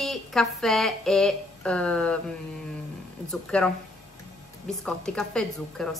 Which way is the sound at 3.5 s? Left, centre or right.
Centre.